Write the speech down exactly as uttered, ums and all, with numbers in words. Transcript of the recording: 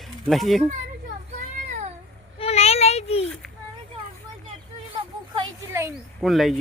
લઈ ગયું? હું નહીં લઈ જી. મારું ચંપલ જતું રહ્યું, બાપુ ખાઈ જ લઈને. કોણ લઈ ગયું?